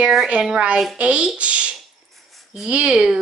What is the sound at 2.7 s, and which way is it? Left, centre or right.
Speech, right.